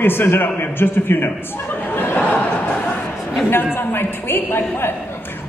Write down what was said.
You send it out, we have just a few notes. You have notes on my tweet? Like what?